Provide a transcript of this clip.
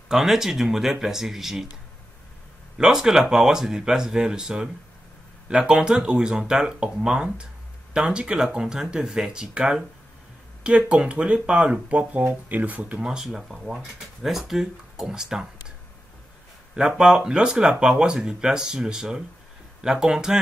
Qu'en est-il du modèle plastique rigide? Lorsque la paroi se déplace vers le sol, la contrainte horizontale augmente, tandis que la contrainte verticale, qui est contrôlée par le poids propre et le frottement sur la paroi, reste constante. Lorsque la paroi se déplace sur le sol, la contrainte